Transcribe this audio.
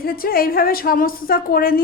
দেখেছো, এইভাবে সমস্তটা করে নিয়ে।